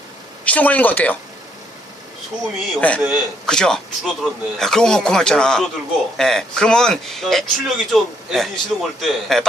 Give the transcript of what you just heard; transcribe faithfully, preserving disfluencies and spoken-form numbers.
시동 걸리는 거 어때요? 소음이 없네. 그죠? 줄어들었네. 예, 그러면 소음 고맙잖아. 줄어들고. 예. 그러면 그다음에 출력이 좀 엔진 시동 걸 때. 예,